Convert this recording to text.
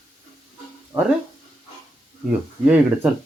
अरे यो ये इकडे चल.